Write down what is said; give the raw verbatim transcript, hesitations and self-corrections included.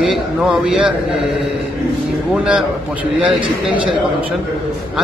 Que no había eh, ninguna posibilidad de existencia de conducción.